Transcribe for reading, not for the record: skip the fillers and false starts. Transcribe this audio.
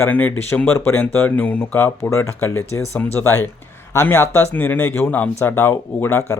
सरकारने डिसेंबरपर्यंत निवडणुका पुढं ढकलल्याचे समजत आहे. आम्ही आताच निर्णय घेऊन आमचा डाव उघडा.